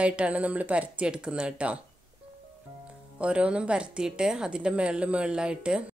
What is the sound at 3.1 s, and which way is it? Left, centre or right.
Speech, right.